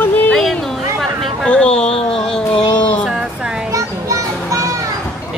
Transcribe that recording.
Ay, ano, yung parang may parang Oo. Sa side.